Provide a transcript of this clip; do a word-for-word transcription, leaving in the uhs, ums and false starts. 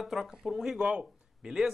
Troca por um Rigol, beleza?